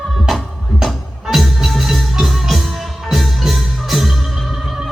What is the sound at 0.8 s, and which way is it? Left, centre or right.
Music, centre.